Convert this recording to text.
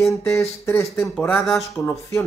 Siguientes 3 temporadas con opción.